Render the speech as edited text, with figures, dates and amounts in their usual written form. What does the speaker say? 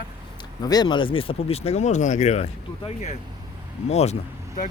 No wiem, ale z miejsca publicznego można nagrywać. Tutaj nie. Można.